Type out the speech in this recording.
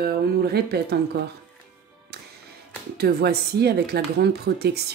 On nous le répète encore. Te voici avec la grande protection.